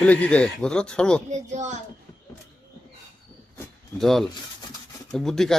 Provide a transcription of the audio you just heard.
কি দেয় বোতলত? শরবত, জল। জল। বুদ্ধি।